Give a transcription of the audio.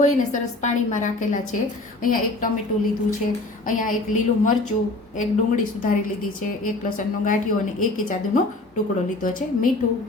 ધોઈને સરસ પાણીમાં રાખેલા છે. અહીંયા એક ટમેટું લીધું છે, અહીંયા એક લીલું મરચું, એક ડુંગળી સુધારી લીધી છે, એક લસણનો ગાંઠિયો અને 1 ઇંચ આદુનો ટુકડો લીધો છે, મીઠું.